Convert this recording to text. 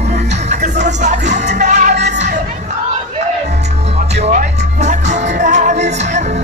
Оказалось, вокруг тебя весь мир. Подпевай. Вокруг тебя весь мир.